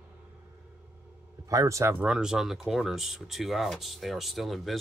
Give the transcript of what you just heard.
The Pirates have runners on the corners with 2 outs. They are still in business.